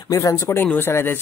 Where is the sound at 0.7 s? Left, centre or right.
Left.